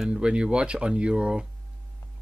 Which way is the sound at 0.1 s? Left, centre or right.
Centre.